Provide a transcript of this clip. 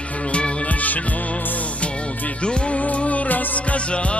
Ночному беду рассказал.